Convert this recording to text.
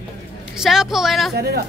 Set up, Helena. Set it up.